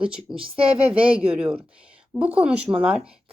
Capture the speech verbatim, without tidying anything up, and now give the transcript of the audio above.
Çıkmış. S ve V görüyorum. Bu konuşmalar.